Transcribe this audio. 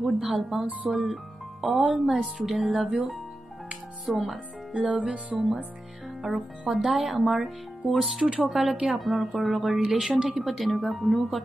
বহুত ভাল পাওঁ। So all my student, love you so much, love you so much. আৰু সদায় আমাৰ কোৰ্চটো থকালৈকে আপোনালোকৰ লগত ৰিলেশ্যন থাকিব, তেনেকুৱা কোনো কথা।